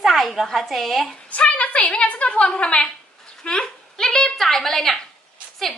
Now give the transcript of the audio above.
จ่ายอีกเหรอคะเจ๊ ใช่นะสิไม่งั้นฉันจะทวงเธอทำไม หืมรีบๆจ่ายมาเลยเนี่ย10